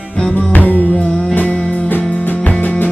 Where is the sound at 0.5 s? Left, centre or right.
Left.